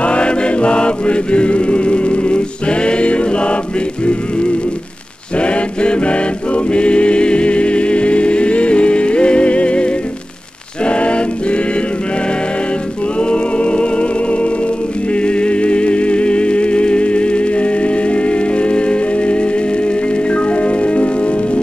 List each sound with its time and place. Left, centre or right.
0.0 s music: left
5.4 s chant: left
10.9 s a sound: left
13.2 s music: left